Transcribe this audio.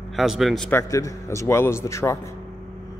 Has been inspected as well as the truck.